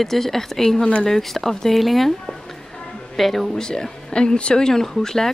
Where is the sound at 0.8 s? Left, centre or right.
Left.